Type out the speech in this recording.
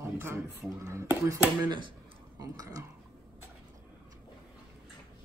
Maybe 3 to 4 minutes. 3-4 minutes. Okay.